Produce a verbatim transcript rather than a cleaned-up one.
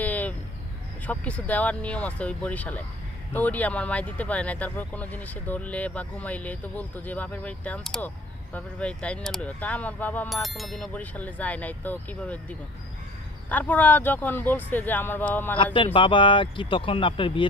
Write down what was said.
সব কিছু দেওয়ার নিয়ম আছে ওই বরিশালে, তো ওরই আমার মায় দিতে পারে নাই। তারপর কোনো জিনিসে ধরলে বা ঘুমাইলে তো বলতো যে বাপের বাড়িতে আনছো, বাপের বাড়িতে আইনা লইও। তা আমার বাবা মা কোনোদিনও বরিশালে যায় নাই, তো কিভাবে দিব? তারপর যখন বলছে যে আমার বাবা মা রাজি আপনার হয়েছে। বাবা কি তখন আপনার বিয়ে